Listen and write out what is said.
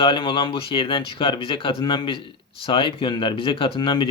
Zalim olan bu şehirden çıkar. Bize katından bir sahip gönder. Bize katından bir